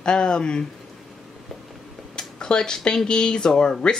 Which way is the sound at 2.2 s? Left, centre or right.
Centre.